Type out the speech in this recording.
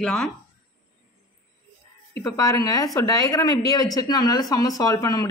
இப்போ பாருங்கள், so diagram இப்படியே வச்சுட்டு நம்மளால் சம்ம சால்வ் பண்ண முடியும்.